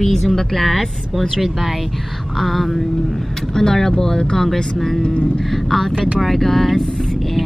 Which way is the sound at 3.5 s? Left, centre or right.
Centre.